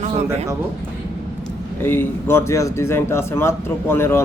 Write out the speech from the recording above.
হবে। দেখাবো। এই গর্জিয়াস ডিজাইনটা আছে মাত্র 15।